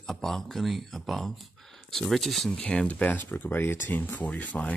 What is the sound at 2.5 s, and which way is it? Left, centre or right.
Speech, centre.